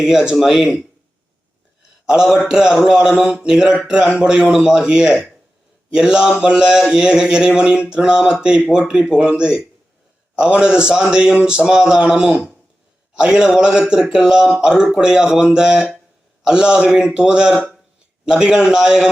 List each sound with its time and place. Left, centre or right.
0.3 s speech: centre
2.0 s speech: centre